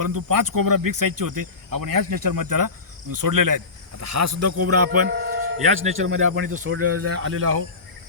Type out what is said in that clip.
परंतु 5 cobra big साईजचे होते, आपण याच नेचरमध्ये त्याला सोडलेले आहेत. आता हा सुद्धा कोबरा आपण याच नेचरमध्ये आपण इथं सोडलेला आलेलो आहोत.